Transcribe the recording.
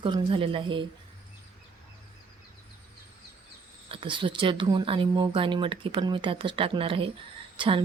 करून झालेलं आहे. आता स्वच्छ धुवून आणि मूग आणि मटकी पण मी त्यातच टाकणार आहे. छान.